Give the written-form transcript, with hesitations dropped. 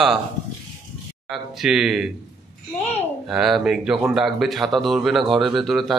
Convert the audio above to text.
ডাকছে। হ্যাঁ, মেঘ যখন ডাকবে ছাতা ধরবে না, ঘরের ভেতরে।